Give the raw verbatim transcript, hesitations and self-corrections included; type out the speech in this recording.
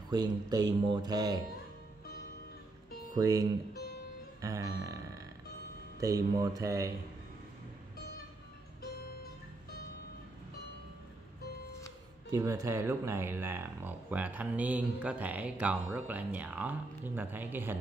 Khuyên Ti-mô-thê, khuyên à, Ti-mô-thê. Ti-mô-thê lúc này là một à, thanh niên có thể còn rất là nhỏ. Chúng ta thấy cái hình.